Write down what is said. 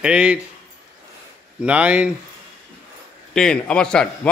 8, 9, 10। আবার স্টার্ট।